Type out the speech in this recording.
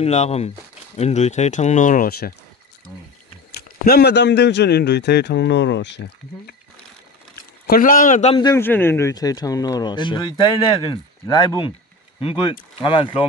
La khom inrui thei ṭhang naw raw se. Hnam a dam ding chun inrui thei ṭhang naw raw se. Khawtlang a dam ding chun inrui thei ṭhang naw raw se. Inrui thei nekin laibung. Hung kui, a man tlawm.